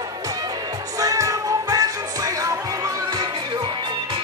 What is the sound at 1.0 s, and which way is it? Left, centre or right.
Music, right.